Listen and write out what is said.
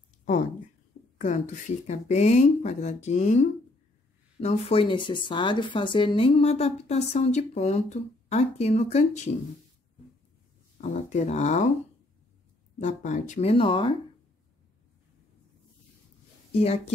Olha, o canto fica bem quadradinho, não foi necessário fazer nenhuma adaptação de ponto aqui no cantinho. A lateral da parte menor. E aqui.